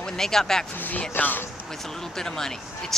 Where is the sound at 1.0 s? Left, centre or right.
Left.